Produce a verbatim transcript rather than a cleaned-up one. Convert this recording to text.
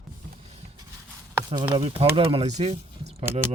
First of all আমি powder বানাইছি, powder.